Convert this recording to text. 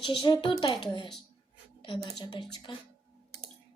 Że tutaj to jest. Dobra, czapeczka.